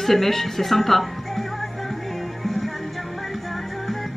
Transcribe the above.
Ses mèches, c'est sympa.